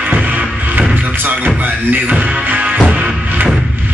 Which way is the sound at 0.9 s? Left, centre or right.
Right.